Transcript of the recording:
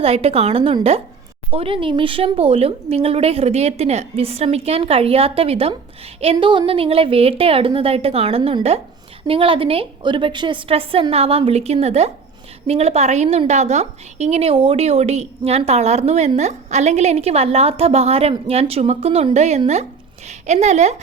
ആയിട്ട് കാണുന്നുണ്ട്. ഒരു നിമിഷം പോലും നിങ്ങളുടെ ഹൃദയത്തിന് വിശ്രമിക്കാൻ കഴിയാത്ത വിധം എന്തോ ഒന്ന് നിങ്ങളെ വേട്ടയാടുന്നതായിട്ട് കാണുന്നുണ്ട്. നിങ്ങളതിനെ ഒരുപക്ഷെ സ്ട്രെസ് എന്നാവാം വിളിക്കുന്നത്. നിങ്ങൾ പറയുന്നുണ്ടാകാം, ഇങ്ങനെ ഓടി ഓടി ഞാൻ തളർന്നുവെന്ന്, അല്ലെങ്കിൽ എനിക്ക് വല്ലാത്ത ഭാരം ഞാൻ ചുമക്കുന്നുണ്ട് എന്ന്. എന്നാൽ